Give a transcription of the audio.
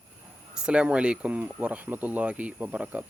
അസ്സലാമു അലൈക്കും വറഹ്മത്തുള്ളാഹി വബറകാതുഹു.